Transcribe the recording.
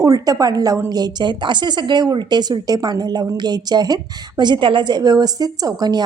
उलटं पान लावून घ्यायचे आहेत. असे सगळे उलटे सुलटे पानं लावून घ्यायचे आहेत, म्हणजे त्याला जे व्यवस्थित चौकोनी.